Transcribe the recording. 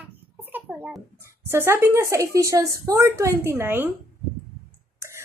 Masakit po yun. So sabi nga sa Ephesians 4:29,